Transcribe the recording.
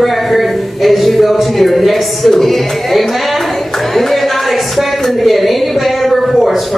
Record as you go to your next school. Amen? We are not expecting to get any bad reports from